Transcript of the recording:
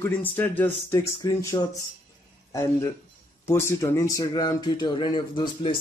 Could instead just take screenshots and post it on Instagram, Twitter, or any of those places.